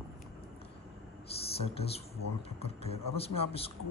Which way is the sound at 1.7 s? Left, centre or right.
Centre.